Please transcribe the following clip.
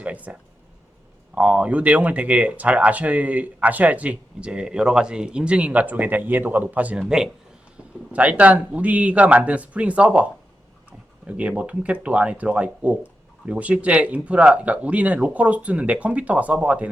있어요. 요 내용을 되게 잘 아셔야지 이제 여러 가지 인증인가 쪽에 대한 이해도가 높아지는데, 자, 일단 우리가 만든 스프링 서버 여기에 뭐 Tomcat도 안에 들어가 있고, 그리고 실제 인프라, 그러니까 우리는 localhost는 내 컴퓨터가 서버가 되는.